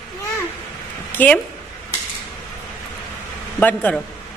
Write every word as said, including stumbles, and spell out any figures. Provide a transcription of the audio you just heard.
કેમ બંધ કરો.